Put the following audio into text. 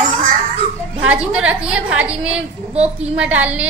भाजी तो रखी है, भाजी में वो कीमा डालने।